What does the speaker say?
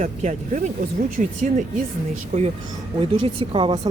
5 гривень, озвучую ціни із знижкою. Ой, дуже цікаво.